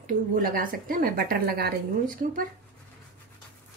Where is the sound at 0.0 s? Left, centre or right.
Right.